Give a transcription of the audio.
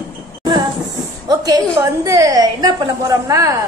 okay, இப்போ வந்து என்ன பண்ண போறோம்னா,